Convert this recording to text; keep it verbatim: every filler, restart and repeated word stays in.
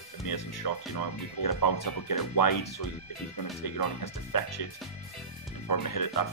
Amazing shot, you know, we get a bounce up, but get it wide, so he, if he's gonna take it on, he has to fetch it. And for him to hit it that